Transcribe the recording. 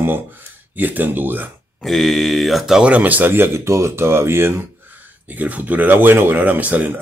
Y está en duda. Hasta ahora me salía que todo estaba bien y que el futuro era bueno. Bueno, ahora me salen.